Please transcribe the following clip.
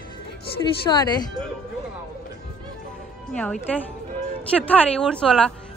Șurișoare. Ia uite, ce tare e ursul ăla.